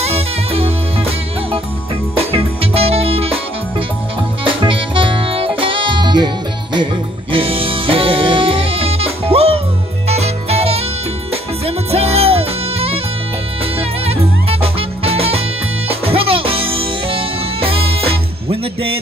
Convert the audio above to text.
Yeah, yeah, yeah, yeah, yeah. Woo! San Mateo! Come on! When the day